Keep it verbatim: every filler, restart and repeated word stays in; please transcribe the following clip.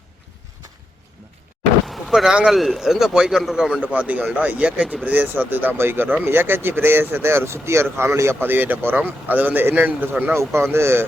இப்போ நாங்கள் எங்கே போய்க்கொண்டிருக்கோம்னு பார்த்தீங்கன்னா இயக்கச்சி பிரதேசத்துக்கு தான் போய்க்கிறோம். இயக்கச்சி பிரதேசத்தை ஒரு சுற்றி ஒரு காணொலியாக பதிவேற்ற போகிறோம். அது வந்து என்னென்னு சொன்னால், இப்போ வந்து.